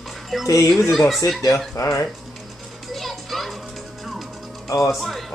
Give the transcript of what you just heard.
Okay, he was just gonna sit there. Alright. Awesome.